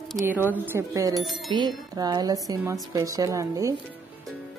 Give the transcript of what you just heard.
ఈరోజు చెప్పే recipe Rayalaseema special అండి.